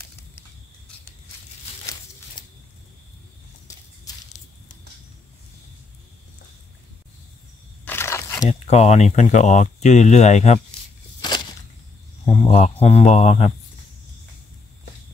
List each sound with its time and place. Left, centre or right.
7.8 s speech: centre
11.1 s a sound: centre
12.4 s speech: left